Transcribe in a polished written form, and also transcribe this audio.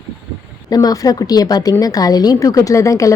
நம்ம அஃப்ரா குட்டியை பார்த்தீங்கன்னா காலையிலையும் தூக்கத்தில் தான்.